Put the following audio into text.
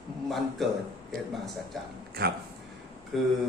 มันเกิดเหตุมหัศจรรย์ ครับ คือ